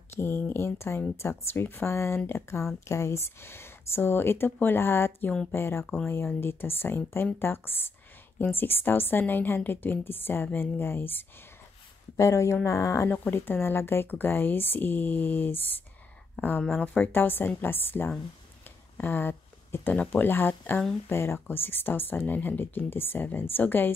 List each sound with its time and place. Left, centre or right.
0.1 s speech: left
12.2 s speech: left
13.1 s speech: left